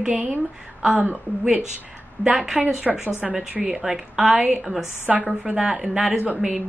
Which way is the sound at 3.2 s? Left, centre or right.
Centre.